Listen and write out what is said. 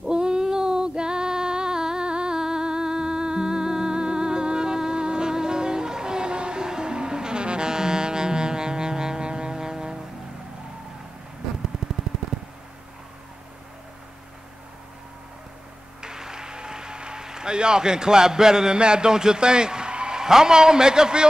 Un lugar. Now y'all can clap better than that, don't you think? Come on, make her feel.